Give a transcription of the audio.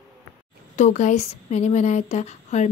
तो गाइस मैंने बनाया था।